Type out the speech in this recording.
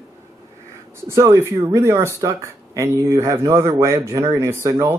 So if you really are stuck and you have no other way of generating a signal,